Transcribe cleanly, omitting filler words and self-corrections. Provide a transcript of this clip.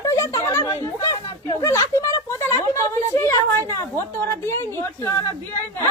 তখন আর মুখে মুখে লাথি মারে, পোদে লাথি মারে পিছিয়ে হয় না, ভোট তো ওরা দিয়েই নিচ্ছে।